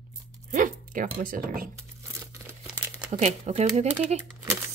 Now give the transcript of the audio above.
Get off my scissors. Okay. Let's